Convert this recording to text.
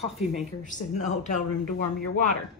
Coffee makers in the hotel room to warm your water.